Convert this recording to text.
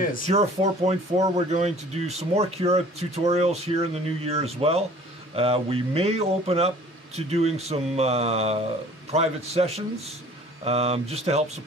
Cura 4.4, we're going to do some more Cura tutorials here in the new year as well. We may open up to doing some private sessions just to help.